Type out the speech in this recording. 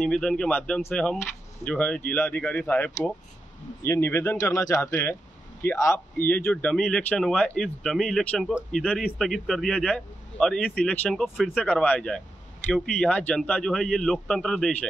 निवेदन के माध्यम से हम जो है जिला अधिकारी साहब को ये निवेदन करना चाहते हैं कि आप ये जो डमी इलेक्शन हुआ है, इस डमी इलेक्शन को इधर ही स्थगित कर दिया जाए और इस इलेक्शन को फिर से करवाया जाए, क्योंकि यहाँ जनता जो है ये लोकतंत्र देश है।